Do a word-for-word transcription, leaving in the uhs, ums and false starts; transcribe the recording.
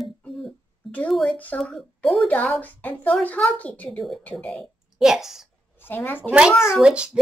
Do it so Bulldogs and Thor's Hockey to do it today. Yes. Same as We might tomorrow. switch.